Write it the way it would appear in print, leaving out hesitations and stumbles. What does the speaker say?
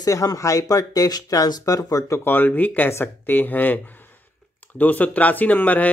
इसे हम hyper text transfer protocol भी कह सकते हैं। 283 नंबर है।